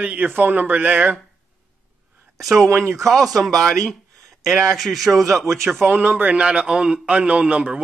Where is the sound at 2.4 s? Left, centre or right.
Centre.